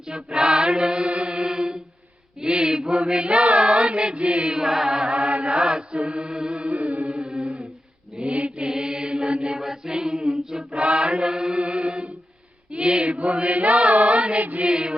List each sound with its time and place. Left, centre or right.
0.1 s mantra: centre
2.4 s chant: centre
4.6 s chant: centre
8.1 s mantra: centre
12.7 s chant: right
14.4 s mantra: right
14.7 s mantra: centre